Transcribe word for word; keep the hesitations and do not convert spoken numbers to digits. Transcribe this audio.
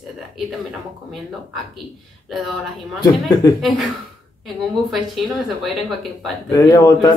Etcétera. Y terminamos comiendo aquí. Les doy las imágenes en, en un buffet chino que se puede ir en cualquier parte. Debería votar.